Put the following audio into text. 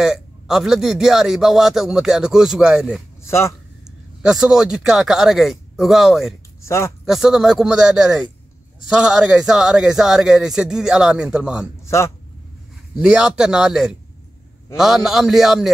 Afladii diyaari ba waata umate anda koo sugaayele. Sa. Gasadoo jidkaa ka aragay ogaawa eri. Sa. Gasada may kumadeedheray saha aragay, saha aragay, saha aragay, sadiidi alaami intilmaami. Sa. Liyaabta naa leeri. Haa, na'am, liyaabni.